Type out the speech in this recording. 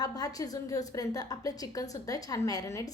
हा भात शिजून घेऊसपर्यंत आपलं चिकनसुद्धा छान मॅरिनेट.